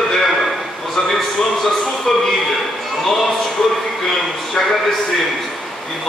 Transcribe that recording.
Dela, nós abençoamos a sua família, nós te glorificamos, te agradecemos e